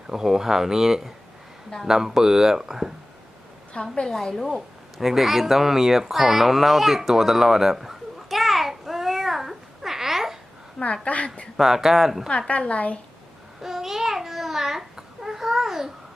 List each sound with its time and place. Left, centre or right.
0.1 s speech: centre
4.0 s a woman's voice: centre
4.9 s a sound: centre
11.0 s a woman's voice: left
11.5 s speech: centre
12.5 s a woman's voice: left
13.6 s babbling: centre